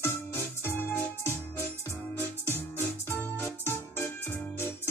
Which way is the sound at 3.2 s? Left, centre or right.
Left.